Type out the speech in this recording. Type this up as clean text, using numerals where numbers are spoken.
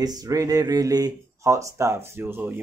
It's really, really hot stuff. So you